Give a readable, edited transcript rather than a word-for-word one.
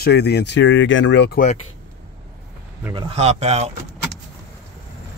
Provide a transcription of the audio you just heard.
Show you the interior again real quick. I'm going to hop out.